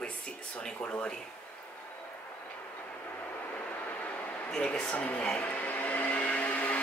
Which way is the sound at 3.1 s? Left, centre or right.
Left.